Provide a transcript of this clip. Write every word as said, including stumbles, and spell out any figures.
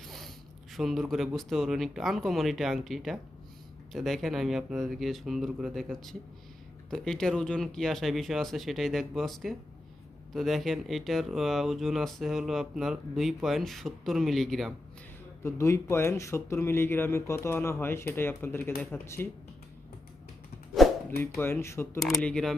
সুন্দর করে বুঝতে পারবেন, একটু আনকমন এটা আংটিটা। তো দেখেন আমি আপনাদেরকে সুন্দর করে দেখাচ্ছি। তো এটার ওজন কি আসার বিষয় আছে সেটাই দেখবো আজকে। তো দেখেন এটার ওজন আছে হলো আপনার দুই পয়েন্ট সত্তর মিলিগ্রাম। তো দুই পয়েন্ট সত্তর মিলিগ্রামে কত আনা হয় সেটাই আপনাদেরকে দেখাচ্ছি। দুই পয়েন্ট সত্তর মিলিগ্রাম।